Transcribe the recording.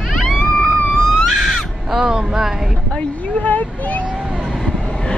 Oh my. Are you happy?